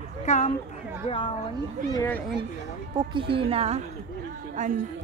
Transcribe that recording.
Campground here in Pukehina and